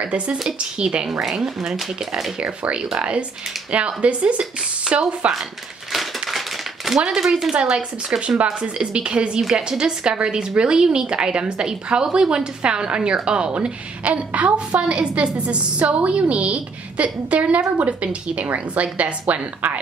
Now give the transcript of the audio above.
This is a teething ring. I'm gonna take it out of here for you guys. Now, this is so fun. One of the reasons I like subscription boxes is because you get to discover these really unique items that you probably wouldn't have found on your own. And how fun is this? This is so unique that there never would have been teething rings like this when I